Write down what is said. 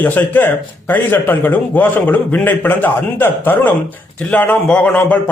அசைக்க கைதட்டல்களும் கோஷங்களும் விண்ணை பிளந்த அந்த தருணம் தில்லானா மோகனாம்பாள்.